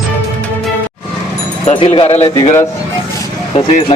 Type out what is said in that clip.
तहसील कार्यालय दिग्रस तसेच.